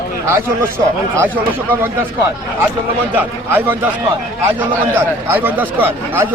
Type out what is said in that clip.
আয় 1600, আয় 1600 কয়, 50 কয়, আয় 1650, আয় 50 কয়, আয় 1650, আয় 50 কয়, আয়।